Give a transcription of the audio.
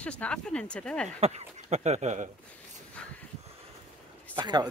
It's just not happening today. Back out.